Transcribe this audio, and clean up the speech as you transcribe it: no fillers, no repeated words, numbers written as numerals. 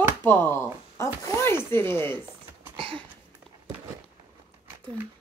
Football. Of course it is.